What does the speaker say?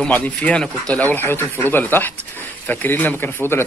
هم قاعدين فيها. أنا كنت الأول حاططهم في الأوضة اللي تحت، فاكرين لما كانوا في الأوضة اللي